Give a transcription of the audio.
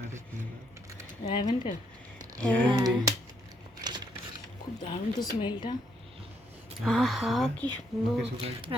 Lavender. হ্যাঁ। খুব দারুণ তো স্মেলটা। আহা, কি সুন্দর।